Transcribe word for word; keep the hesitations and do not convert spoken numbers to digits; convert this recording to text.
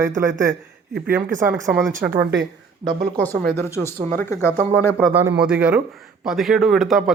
రైతులైతే ఈ పిఎం కిసాన్కి సంబంధించినటువంటి డబ్బుల కోసం ఎదురు చూస్తున్నారు. ఇక గతంలోనే ప్రధాని మోదీ గారు పదిహేడు విడత.